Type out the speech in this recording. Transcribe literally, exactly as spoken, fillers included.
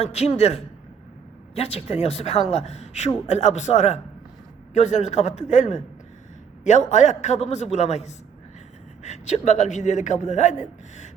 Kimdir? Gerçekten ya subhanallah. Şu el absara gözlerimizi kapattık değil mi? Ya ayakkabımızı bulamayız. Çık bakalım şimdi kapıdan. Hadi.